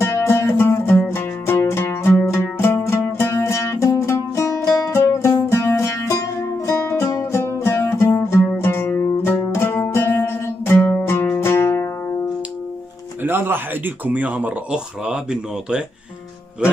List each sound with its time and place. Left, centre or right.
0.0 s music: left
13.2 s speech: right